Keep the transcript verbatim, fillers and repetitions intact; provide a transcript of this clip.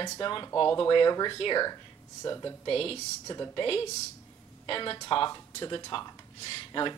Sandstone all the way over here. So the base to the base and the top to the top. Now,